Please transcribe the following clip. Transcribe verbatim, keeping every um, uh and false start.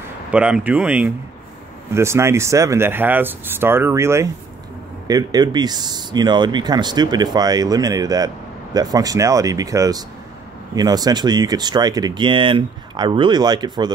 But I'm doing this ninety-seven that has starter relay. It, it would be, you know, it'd be kind of stupid if I eliminated that, that functionality, because, you know, essentially you could strike it again. I really like it for the